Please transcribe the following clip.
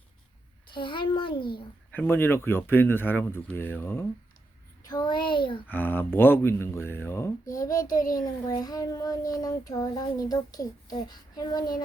제 할머니요. 할머니랑 그 옆에 있는 사람은 누구예요? 저예요. 아, 뭐 하고 있는 거예요? 예배 드리는 거예요. 할머니랑 저랑 이렇게 있어요. 할머니랑.